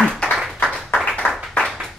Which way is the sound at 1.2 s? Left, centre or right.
Left.